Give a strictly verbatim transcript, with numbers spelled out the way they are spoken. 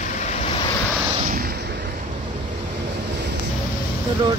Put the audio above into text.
तो रोड।